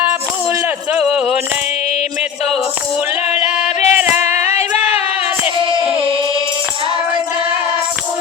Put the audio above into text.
ભૂલશો નહીં. મેં તો ફૂલડા વેરાવ્યા રે. આવતા.